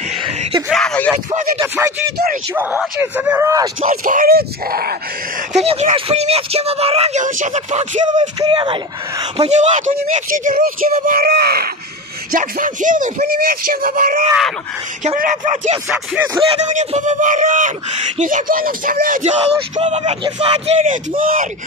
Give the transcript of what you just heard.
И право есть входит на свою территорию, чего хочешь, собираешь, тварь коалиция. Ты не гуляешь по немецким выборам, я сейчас к Памфиловой в Кремль. Поняла, то немецкие, ты русские выбора. Я к Памфиловой по немецким выборам. Я уже протест к преследованию по выборам. Незаконно вставляю дело Лужкова, блядь, не хватили, тварь.